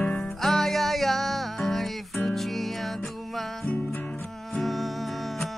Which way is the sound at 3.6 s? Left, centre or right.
Left.